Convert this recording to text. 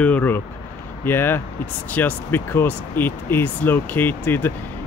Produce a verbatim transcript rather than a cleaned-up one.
Europe. Yeah, it's just because it is located.